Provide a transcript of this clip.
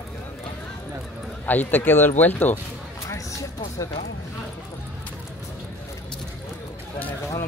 Ahí te quedó el vuelto. Ay, cierto, se te va.